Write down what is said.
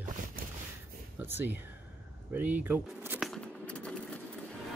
Let's see. Ready, go.